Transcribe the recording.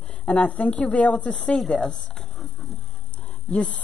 And I think you'll be able to see this. You